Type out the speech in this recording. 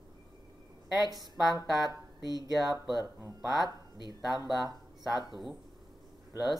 X pangkat 3/4 ditambah 1 plus.